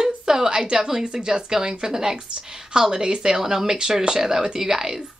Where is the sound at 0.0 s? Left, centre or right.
Right.